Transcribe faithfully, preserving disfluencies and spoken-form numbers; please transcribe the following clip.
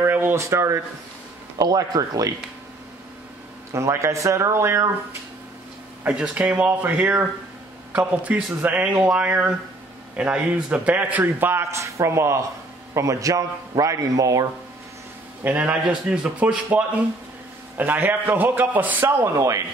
We're able to start it electrically. And like I said earlier, I just came off of here, a couple pieces of angle iron, and I used the battery box from a from a junk riding mower. And then I just used the push button, and I have to hook up a solenoid.